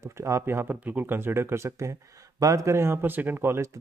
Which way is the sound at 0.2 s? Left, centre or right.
Right.